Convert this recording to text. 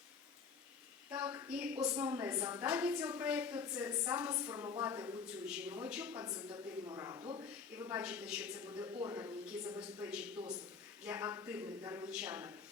Так, і основне завдання цього проєкту – це саме сформувати оцю жіночу консультативну раду. І ви бачите, що це буде орган, який забезпечить доступ для активних дарничанок.